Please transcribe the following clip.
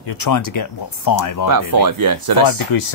You're trying to get, what, 5? About 5, yeah. So 5 degrees.